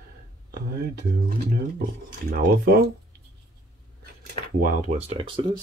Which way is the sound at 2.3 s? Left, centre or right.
Right.